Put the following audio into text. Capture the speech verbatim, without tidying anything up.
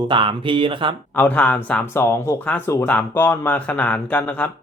สาม พี นะครับ เอาถ่าน สามสองหกห้าศูนย์ สามก้อนมาขนานกันนะครับ